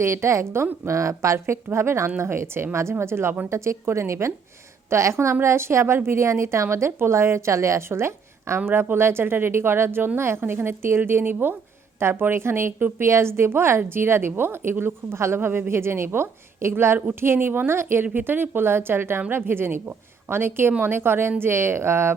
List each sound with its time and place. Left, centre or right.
0.0 s a woman's voice: right
0.9 s a woman's voice: right